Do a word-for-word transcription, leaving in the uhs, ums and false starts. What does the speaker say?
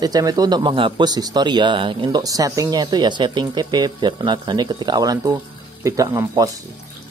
T C M itu untuk menghapus histori ya. Untuk settingnya itu ya setting T P biar tenaganya ketika awalan tuh tidak ngempos.